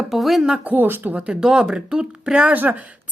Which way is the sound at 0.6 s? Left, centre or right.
Right.